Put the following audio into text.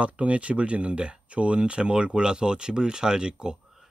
학동에 집을 짓는데 좋은 재목을 골라서 집을 잘 짓고.